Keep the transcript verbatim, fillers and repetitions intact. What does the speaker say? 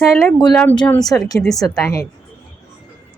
दिसायला गुलाबजाम सारखे दिसत आहेत.